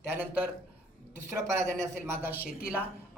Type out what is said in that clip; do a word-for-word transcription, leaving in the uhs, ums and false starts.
त्यानंतर दुसरं प्राधान्य असेल माझा शेतीला.